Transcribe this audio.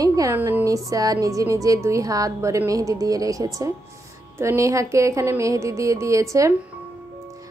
কেননা নিসা নিজে নিজে দুই হাত ভরে মেহেদি দিয়ে রেখেছে। তো নেহাকে এখানে মেহেদি দিয়ে দিয়েছে।